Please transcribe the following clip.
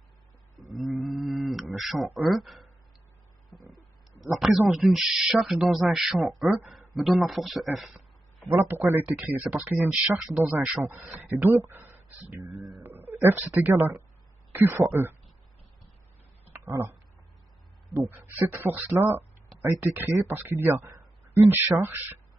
Le champ E, la présence d'une charge dans un champ E me donne la force F. Voilà pourquoi elle a été créée, c'est parce qu'il y a une charge dans un champ. Et donc, F c'est égal à Q fois E. Voilà. Donc, cette force-là a été créée parce qu'il y a une charge.